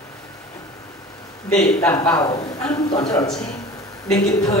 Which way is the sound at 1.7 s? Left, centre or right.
Centre.